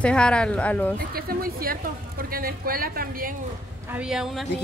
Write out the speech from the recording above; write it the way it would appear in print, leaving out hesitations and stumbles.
Aconsejar a los... Es que eso es muy cierto, porque en la escuela también había unas niñas.